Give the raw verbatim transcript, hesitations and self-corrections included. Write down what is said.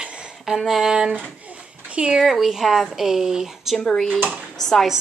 And then here we have a Gymboree size.